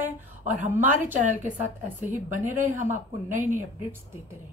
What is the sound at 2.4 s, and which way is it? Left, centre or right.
Speech, centre.